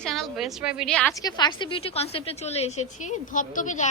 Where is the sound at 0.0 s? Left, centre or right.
Centre.